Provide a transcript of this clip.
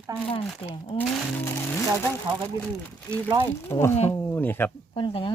บ้านเตียงอู้ เราต้องเขาก็บินอีร้อย โอ้โหนี่ครับ เพิ่นก็ยัง